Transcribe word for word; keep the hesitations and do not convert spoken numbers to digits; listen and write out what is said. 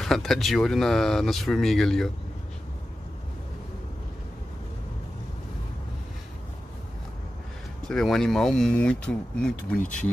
Ela tá de olho na, nas formigas ali, ó. Você vê, um animal muito, muito bonitinho.